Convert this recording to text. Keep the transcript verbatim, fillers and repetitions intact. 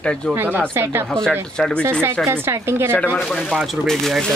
हाँ जो होता है ना आजकल, जी, सेट आपको मिले। जो हाँ सेट सेट भी चाहिए, set sir set का भी सेट स्टार्टिंग क्या रहता है? हमारे पास पाँच रुपए की आइटम।